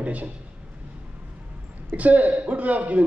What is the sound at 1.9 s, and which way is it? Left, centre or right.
A man's voice, right.